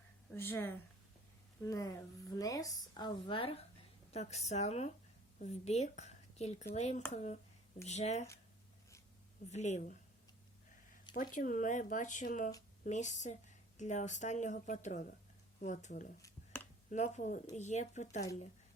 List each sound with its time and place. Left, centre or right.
0.3 s a woman's voice: centre; by 8.3 s left
9.5 s speech: left
11.1 s speech: left
16.2 s a sound: centre
16.9 s speech: left